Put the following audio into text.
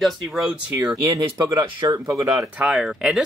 Dusty Rhodes here in his polka dot shirt and polka dot attire. And this